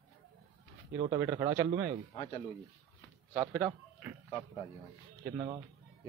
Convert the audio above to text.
ये रोटावेटर खड़ा चल लूँ मैं अभी? हाँ चलो जी। 7 फीटा? 7 फुटा जी। हाँ। कितने का?